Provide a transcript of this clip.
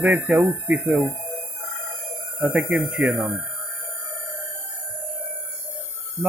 Добився успіхів таким чином.